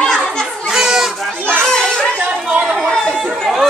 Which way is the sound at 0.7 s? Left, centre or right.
Centre.